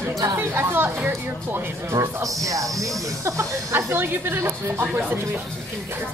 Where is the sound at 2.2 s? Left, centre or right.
Right.